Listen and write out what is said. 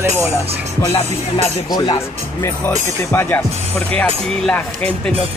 De bolas. Con la piscina de bolas, mejor que te vayas, porque a ti la gente no te